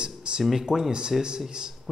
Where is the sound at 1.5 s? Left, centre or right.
Right.